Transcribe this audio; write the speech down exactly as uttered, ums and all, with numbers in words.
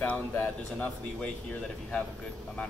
Found that there's enough leeway here that if you have a good amount